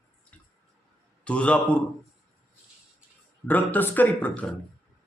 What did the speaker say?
Tuljapur drug तस्करी प्रकरणी.